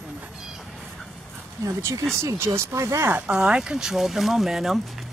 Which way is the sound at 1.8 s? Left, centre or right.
Right.